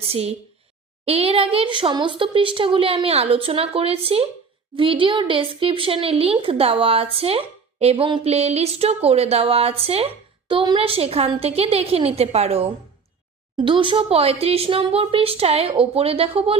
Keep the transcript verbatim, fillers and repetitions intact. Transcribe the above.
এর আগের সমস্ত পৃষ্ঠাগুলি আমি আলোচনা করেছি। ভিডিও ডেসক্রিপশনে লিংক দেওয়া আছে এবং প্লেলিস্টও করে দেওয়া আছে, তোমরা সেখান থেকে দেখে নিতে পারো। দুশো পঁয়ত্রিশ নম্বর পৃষ্ঠায় ওপরে দেখো।